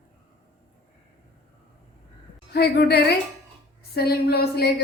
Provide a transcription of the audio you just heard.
Hi കൂട്ടുകാരെ, സെലിൻ ബ്ലോസിലേക്ക്.